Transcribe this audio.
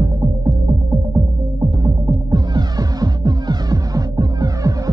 (no speech)